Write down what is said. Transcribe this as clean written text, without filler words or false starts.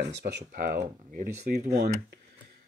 In the special pile, we already sleeved one.